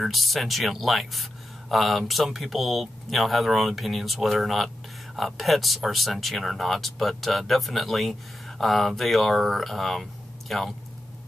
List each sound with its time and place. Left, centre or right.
0.0 s speech: centre